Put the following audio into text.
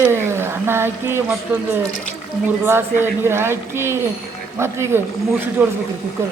ಅನ್ನ ಹಾಕಿ, ಮತ್ತೊಂದು 3 ಗ್ಲಾಸ್ ನೀರು ಹಾಕಿ, ಮತ್ತು ಈಗ 3 ಸೀಟಿ ಹೊಡೆಸ್ಬೇಕು ರೀ ಕುಕ್ಕರ್.